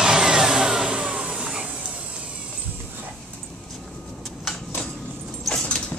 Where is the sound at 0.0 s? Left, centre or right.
Centre.